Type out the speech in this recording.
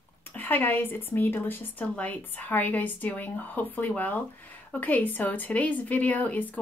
Hi guys, it's me, Delicious Delights. How are you guys doing? Hopefully well. Okay, so today's video is